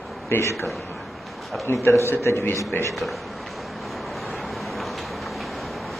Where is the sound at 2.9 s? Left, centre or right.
Centre.